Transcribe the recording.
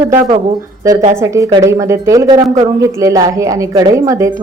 सुद्धा बघू. तर त्यासाठी कढईमध्ये तेल गरम करून घेतलेलं आहे आणि कढईमध्ये.